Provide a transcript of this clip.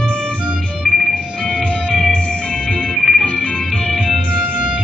(no speech)